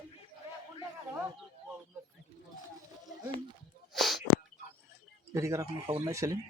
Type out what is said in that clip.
এদিকে কোনো খবর নাই সেলিম।